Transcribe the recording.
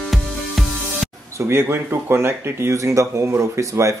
So we are going to connect it using the home or office Wi-Fi.